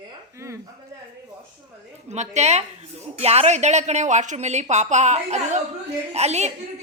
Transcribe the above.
ಮತ್ತೆ ಯಾರೋ ಇದ್ದಾಳೆ ಕಣೆ ವಾಶ್ರೂಮಲ್ಲಿ, ಪಾಪ ಅದು ಅಲ್ಲಿ.